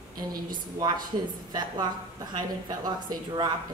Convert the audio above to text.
And you just watch his fetlock, the hind end fetlocks, they drop.